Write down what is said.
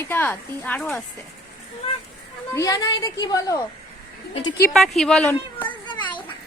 এটা আরো আছে। রিয়ানা, এটা কি বলো? এটা কি পাখি বলো?